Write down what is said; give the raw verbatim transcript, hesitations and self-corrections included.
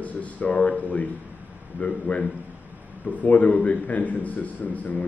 Historically, the, when before there were big pension systems and when